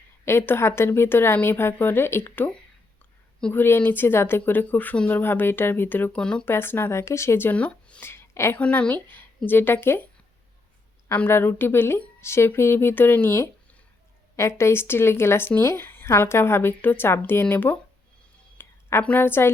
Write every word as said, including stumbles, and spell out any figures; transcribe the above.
এই তো হাতের ভিতরে আমি এভাবে করে একটু ঘুরিয়ে নিচ্ছি যাতে করে খুব সুন্দরভাবে এটার ভিতরে কোনো প্যাচ না থাকে সেজন্য। এখন আমি যেটাকে আমরা রুটি বেলি সে ফির ভিতরে নিয়ে একটা স্টিলের গ্লাস নিয়ে হালকাভাবে একটু চাপ দিয়ে নেব। আপনারা চাইলে।